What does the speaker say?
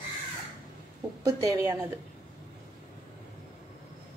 உப்பு தேவையானது.